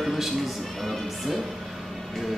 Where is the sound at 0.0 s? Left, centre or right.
Centre.